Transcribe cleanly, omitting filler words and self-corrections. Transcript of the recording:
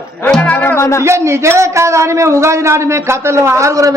ఇక నిజమే కాదా అని మేము ఉగాది నాడు మేము కథలు ఆరుగురు.